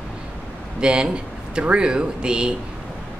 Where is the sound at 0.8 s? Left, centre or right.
Centre.